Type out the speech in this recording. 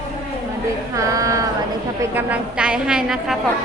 สวัสดีค่ะสวัสดีค่ะเป็นกำลังใจให้นะคะขอบ